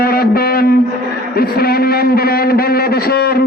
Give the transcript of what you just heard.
রাখবেন, ইসলামী আন্দোলন বাংলাদেশের।